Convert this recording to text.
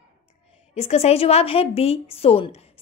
इसका सही जवाब है बी सोन।